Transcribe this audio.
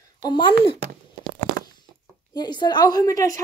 Oh Mann! Ja, ich soll aufhören mit der